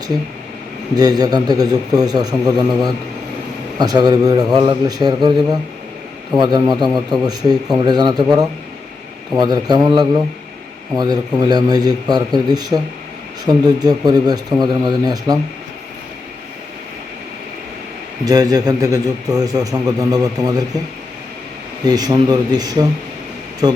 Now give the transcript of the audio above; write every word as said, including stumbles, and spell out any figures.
যে যেখান থেকে যুক্ত হয়েছে অসংখ্য ধন্যবাদ। আশা করি ভিডিওটা ভালো লাগলে শেয়ার করে দেবা। তোমাদের মতামত অবশ্যই কমেন্টে জানাতে পারো। তোমাদের কেমন লাগলো আমাদের কুমিল্লা ম্যাজিক পার্কের দৃশ্য, সৌন্দর্য, পরিবেশ তোমাদের মাঝে নিয়ে আসলাম। যে যেখান থেকে যুক্ত হয়েছে অসংখ্য ধন্যবাদ তোমাদেরকে। এই সুন্দর দৃশ্য চোখ।